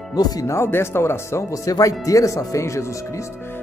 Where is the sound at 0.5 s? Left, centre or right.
Left.